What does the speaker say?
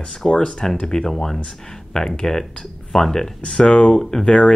Scores tend to be the ones that get funded. So there